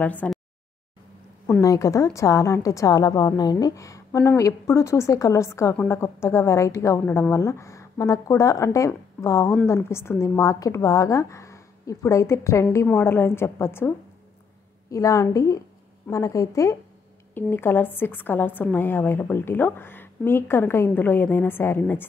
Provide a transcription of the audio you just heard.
Colours ఉన్నాయి కదా, చాలా అంటే చాలా బాగున్నాయండి. మనం ఎప్పుడు చూసే కలర్స్ కాకుండా కొత్తగా వెరైటీగా ఉండడం వల్ల మనకు కూడా అంటే బాగుందనిపిస్తుంది. మార్కెట్ బాగా ఇప్పుడైతే ట్రెండీ మోడల్ అని చెప్పచ్చు. ఇలా అండి, మనకైతే ఇన్ని కలర్స్, 6 కలర్స్ ఉన్నాయి అవైలబిలిటీలో. మీకు కనుక ఇందులో ఏదైనా శారీ నచ్చితే.